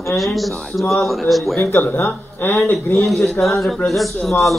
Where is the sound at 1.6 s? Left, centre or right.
Left.